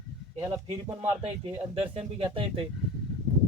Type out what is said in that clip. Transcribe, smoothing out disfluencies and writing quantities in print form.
ह्याला फेरी पण मारता येते आणि दर्शन बी घेता येते.